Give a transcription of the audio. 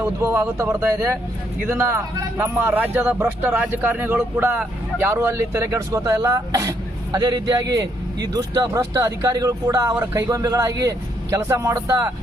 ಉದ್ಭವ ಆಗುತ್ತಾ ಬರ್ತಾ ಇದೆ. ಇದನ್ನ ನಮ್ಮ ರಾಜ್ಯದ ಭ್ರಷ್ಟ ರಾಜಕಾರಣಿಗಳು ಕೂಡ ಯಾರೂ ಅಲ್ಲಿ ತಲೆ ಕೆಡಿಸ್ಕೋತಾ ಇಲ್ಲ. ಅದೇ ರೀತಿಯಾಗಿ ಈ ದುಷ್ಟ ಭ್ರಷ್ಟ ಅಧಿಕಾರಿಗಳು ಕೂಡ ಅವರ ಕೈಗೊಂಬೆಗಳಾಗಿ ಕೆಲಸ ಮಾಡುತ್ತಾ.